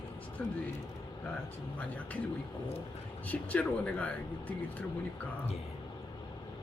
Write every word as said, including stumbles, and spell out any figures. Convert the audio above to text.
신천지가 지금 많이 약해지고 있고 실제로 내가 얘기 들어보니까 예.